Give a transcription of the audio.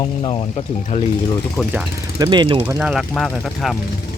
ห้องนอนก็ถึงทะเลเลยทุกคนจ้ะและเมนูเขาน่ารักมากเลยเขาทำ